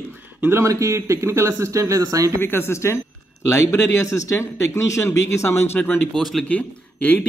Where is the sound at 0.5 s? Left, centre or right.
Right.